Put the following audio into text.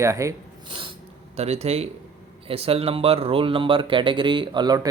आहे. तर इथे SL number, roll number, category allotted.